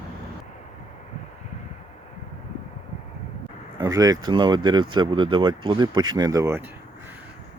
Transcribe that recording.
А вже як це нове деревце буде давати плоди, почне давати.